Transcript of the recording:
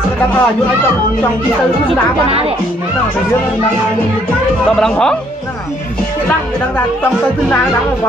ដឹងអាយុឲ្យចង់ជិះទៅណាបានហ្នឹងតែយើង ដល់ម្ដងផង ហ្នឹងគេដឹងថាចង់ទៅទិសណាដឹង។